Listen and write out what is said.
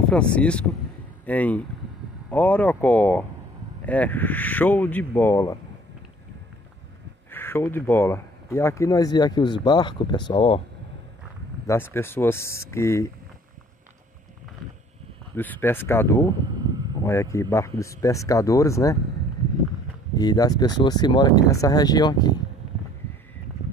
Francisco, em Orocó. É show de bola. Show de bola. E aqui nós vimos aqui os barcos, pessoal, ó, das pessoas que... dos pescadores. Olha aqui, barco dos pescadores, né? E das pessoas que moram aqui nessa região aqui.